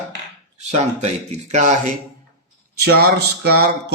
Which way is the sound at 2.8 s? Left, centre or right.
Right.